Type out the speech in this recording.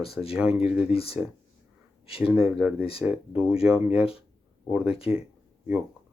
Cihangir'de değilse, Şirinevler'de ise doğacağım yer oradaki yok.